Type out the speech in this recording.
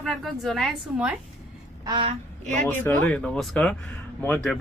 আপোনালোকক জনাই আছো মই। নমস্কাৰ দেই, নমস্কাৰ। মই।